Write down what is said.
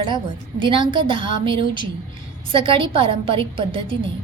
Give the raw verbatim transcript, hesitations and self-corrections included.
गडावर दिनांक दहा मे रोजी सकाळी पारंपरिक पद्धतीने.